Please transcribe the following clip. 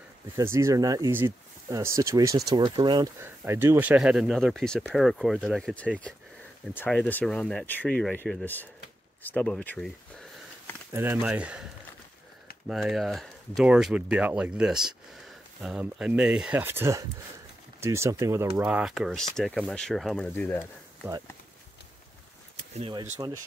because these are not easy situations to work around. I do wish I had another piece of paracord that I could take and tie this around that tree right here, this stub of a tree. And then my doors would be out like this. I may have to do something with a rock or a stick. I'm not sure how I'm going to do that. But anyway, I just wanted to